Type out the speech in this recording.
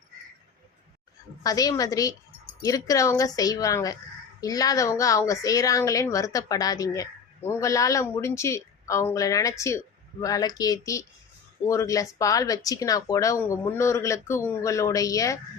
அதே மாதிரி இருக்கிறவங்க செய்வாங்க, இல்லாதவங்க அவங்க செய்கிறாங்களேன்னு வருத்தப்படாதீங்க. உங்களால் முடிஞ்சு அவங்கள நினச்சி விளக்கேத்தி ஒரு கிளாஸ் பால் வச்சிக்கினா கூட உங்கள் முன்னோர்களுக்கு உங்களுடைய.